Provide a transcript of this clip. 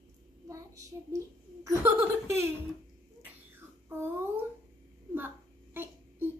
That should be good. Oh my.